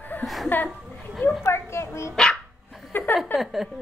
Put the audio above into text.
You bark at me.